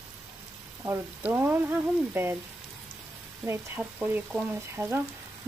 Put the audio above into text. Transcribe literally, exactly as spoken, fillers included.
وردوا معاهم البال لا يتحرقوا ليكم ولا شي حاجة.